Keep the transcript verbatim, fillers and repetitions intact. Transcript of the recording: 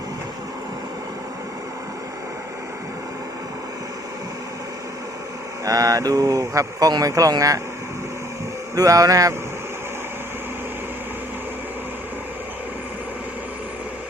อ่าดูครับคล่องไม่คล่องฮะ ดูเอานะครับ